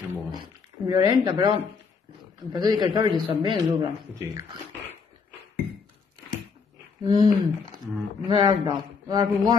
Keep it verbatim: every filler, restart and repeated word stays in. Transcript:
È buono. Violenta, però il piatto di carciofi ci sta bene sopra. Sì. Mmm. Mm. Merda, guarda che buono.